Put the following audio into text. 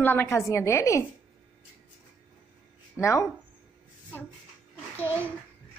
Lá na casinha dele? Não? Não, porque.